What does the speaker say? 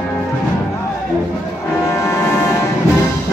(no speech)